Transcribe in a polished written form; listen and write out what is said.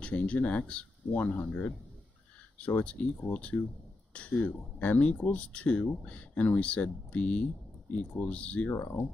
Change in x, 100. So it's equal to 2. M equals 2, and we said B equals 0.